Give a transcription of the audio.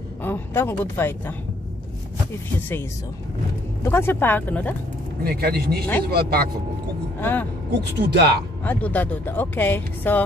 Oh, dann gut weiter. If you say so. Du kannst hier parken, oder? Nee, kann ich nicht. Hier ist überall Parkverbot. Guckst du da? Ah, du da, du da. Okay, so.